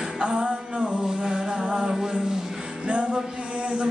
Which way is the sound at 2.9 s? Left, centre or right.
Right.